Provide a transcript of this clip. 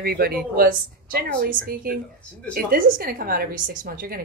Everybody was, generally speaking, if this is going to come out every 6 months, you're going to